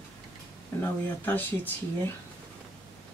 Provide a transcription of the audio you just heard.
And now we attach it here.